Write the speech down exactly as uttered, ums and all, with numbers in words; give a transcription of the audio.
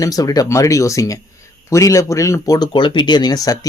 நிமிஷம் விட்டுட்டு மறுபடியும் யோசிங்க. புரியல புரியலன்னு போட்டு குழப்பிட்டே இருந்தீங்கன்னா சத்தியம்.